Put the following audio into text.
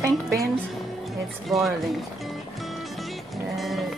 Pink beans, it's boiling.